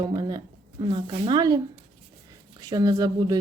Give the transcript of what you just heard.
У мене на каналі. Якщо не забуду.